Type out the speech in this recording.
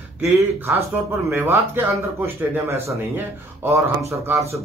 कि खासतौर पर मेवात के अंदर कोई स्टेडियम ऐसा नहीं है और हम सरकार से।